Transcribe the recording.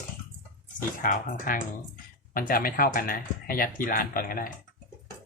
สีขาวข้างๆนี้ มันจะไม่เท่ากันนะ ให้ยัดทีละอันก่อนก็ได้